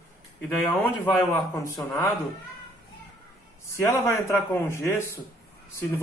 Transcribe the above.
E daí aonde vai o ar-condicionado, se ela vai entrar com o gesso, se